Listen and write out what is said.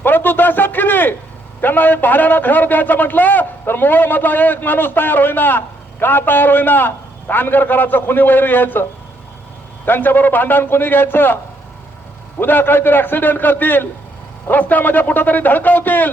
परंतु दहशत केली. त्यांना एक भाड्यानं घर द्यायचं म्हटलं तर मोहोळ मधला एक माणूस तयार होईना. का तयार होईना? दानगरकराचं कुणी वैर घ्यायचं, त्यांच्याबरोबर भांडण कोणी घ्यायचं, उद्या काहीतरी ॲक्सिडेंट करतील, रस्त्यामध्ये कुठंतरी धडकवतील.